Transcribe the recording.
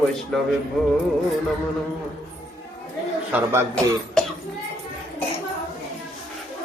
বৈষ্ণবেভ্যো নমো নমঃ। সর্বাগ্রে।